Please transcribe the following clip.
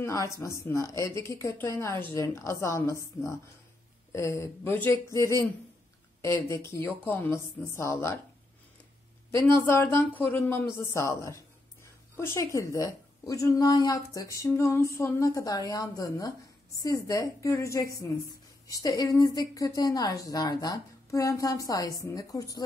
Artmasını, evdeki kötü enerjilerin azalmasını, böceklerin evdeki yok olmasını sağlar ve nazardan korunmamızı sağlar. Bu şekilde ucundan yaktık. Şimdi onun sonuna kadar yandığını siz de göreceksiniz. İşte evinizdeki kötü enerjilerden bu yöntem sayesinde kurtulabilirsiniz.